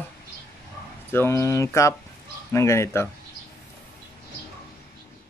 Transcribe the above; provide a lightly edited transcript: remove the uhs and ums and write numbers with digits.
Yung cap ng ganito.